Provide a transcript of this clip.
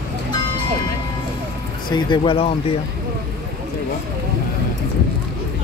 See, they're well armed here.